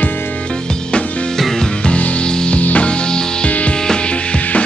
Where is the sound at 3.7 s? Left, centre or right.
Centre.